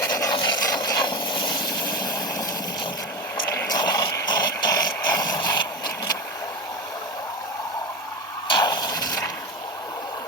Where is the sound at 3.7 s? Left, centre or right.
Left.